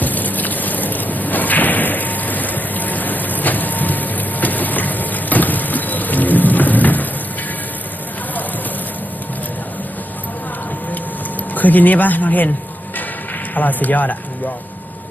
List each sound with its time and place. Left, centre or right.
0.0 s whip: left
11.5 s speech: left
13.5 s speech: left